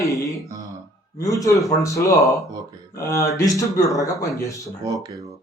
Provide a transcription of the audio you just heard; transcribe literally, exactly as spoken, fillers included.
ఆ, mutual funds లో okay distributor గా పనిచేస్తున్నాడు. Okay okay.